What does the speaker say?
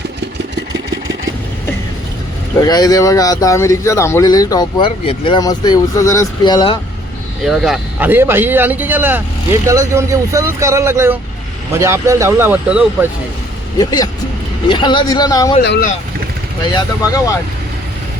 तर काय ते बघा, आता आम्ही रिक्षा थांबवलेली स्टॉपवर, घेतलेला मस्त उसा जरा पियाला. हे बघा, अरे भाई, आणि की गेला एक गलास घेऊन की उसाच करायला लागला ह्यो. म्हणजे आपल्याला धावला वाटतं तो उपाशी. याला दिला ना, आम्हाला धावला भाई. आता बघा वाट.